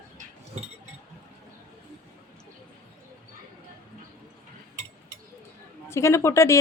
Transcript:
চিকেনের পুরটা দিয়ে।